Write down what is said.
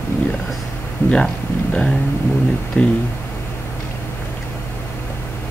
Yes យ៉ាប់ដែរ4នាទី។